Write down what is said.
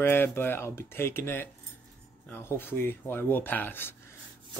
But I'll be taking it. Hopefully, well, I will pass.